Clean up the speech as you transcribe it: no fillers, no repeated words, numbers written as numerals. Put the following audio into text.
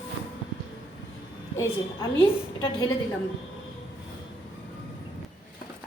এই যে আমি এটা ঢেলে দিলাম।